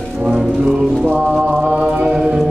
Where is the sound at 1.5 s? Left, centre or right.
Right.